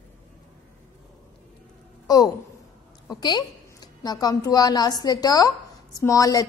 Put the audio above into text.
O. Okay. Now come to our last letter, small letter.